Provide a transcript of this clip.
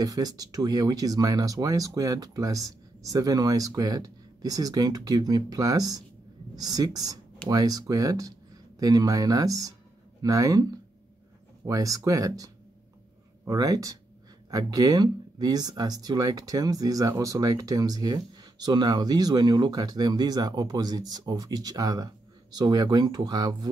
The first two here, which is minus y squared plus 7y squared. This is going to give me plus 6y squared, then minus 9y squared. All right. Again, these are still like terms. These are also like terms here. So now these, when you look at them, these are opposites of each other. So we are going to have